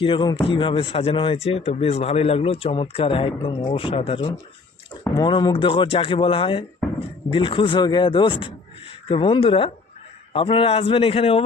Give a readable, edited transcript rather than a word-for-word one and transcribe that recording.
কীরকম কীভাবে সাজানো হয়েছে। তো বেশ ভালোই লাগলো, চমৎকার, একদম অসাধারণ, মনোমুগ্ধকর যাকে বলা হয়, দিল খুশ হয়ে গয়া দোস্ত। তো বন্ধুরা, আপনারা আসবেন এখানে।